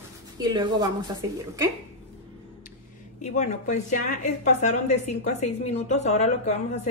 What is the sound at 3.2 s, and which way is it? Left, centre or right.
A woman's voice, centre.